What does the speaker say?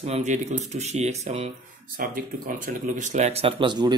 Z equals to C x এবং subject to কনস্ট্রেন্টগুলোকে slack, surplus জুড়ে।